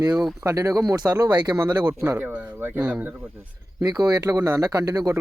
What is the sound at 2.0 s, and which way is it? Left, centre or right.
Speech, right.